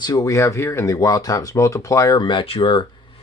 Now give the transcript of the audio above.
See what we have here in the Wild Times Multiplier. Match your